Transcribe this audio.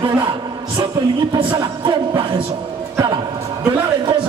Dollar, soki tolingi tosala comparaison, tala dollar ekoza.